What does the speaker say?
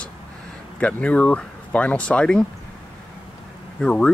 Got newer vinyl siding, newer roof.